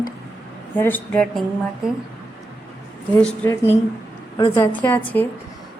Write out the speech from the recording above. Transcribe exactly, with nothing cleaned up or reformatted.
Hair straightening માટે. Hair straightening અડધા થયા છે.